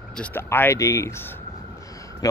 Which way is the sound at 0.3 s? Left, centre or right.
Left.